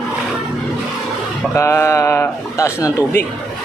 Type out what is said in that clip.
Baka taas ng tubig.